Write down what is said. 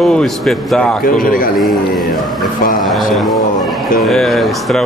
O espetáculo. É canja de galinha, é fácil, é mole, canja. É extraordinário.